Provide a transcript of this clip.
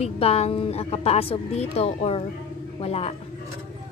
Bang nakapasok dito or wala.